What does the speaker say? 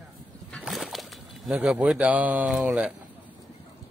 နဂါးပွက်တောင်လဲ။